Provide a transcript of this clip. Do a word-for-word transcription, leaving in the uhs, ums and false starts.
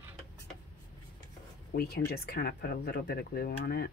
We can just kind of put a little bit of glue on it.